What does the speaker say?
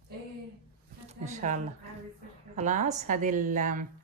إيه. إن شاء الله. خلاص هذه.